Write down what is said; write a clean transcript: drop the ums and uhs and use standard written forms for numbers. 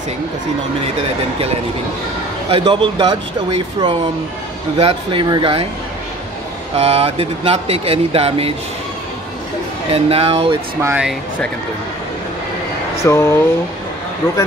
Because he nominated, I didn't kill anything. I double dodged away from that flamer guy. Did not take any damage. And now it's my second turn. So, Broken.